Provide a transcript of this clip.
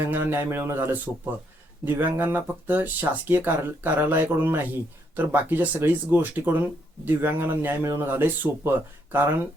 दिव्यांगांना न्याय मिळवणं झालं सोपं. दिव्यांगांना फक्त शासकीय कार्यालयाकडून नाही, तर बाकीच्या सगळीच गोष्टीकडून दिव्यांगांना न्याय मिळवणं झालं सोपं, कारण.